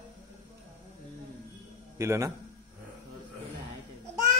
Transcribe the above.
पिलं ना?